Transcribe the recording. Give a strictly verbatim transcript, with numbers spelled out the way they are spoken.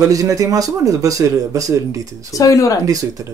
በልጅነቴ ማስበው እንደዚህ በስዕል በስዕል እንዴት ሰው ይኖራል? እንዴት ሰው ይተዳደራል?